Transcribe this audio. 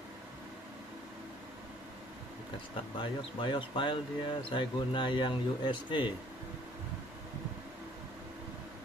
Bukan start BIOS, BIOS file dia saya guna yang USA.